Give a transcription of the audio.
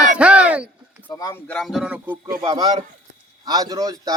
છે. તમામ ગ્રામજનોનો ખૂબ ખૂબ આભાર. આજ રોજ.